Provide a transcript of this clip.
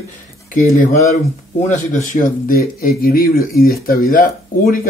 que les va a dar una situación de equilibrio y de estabilidad única.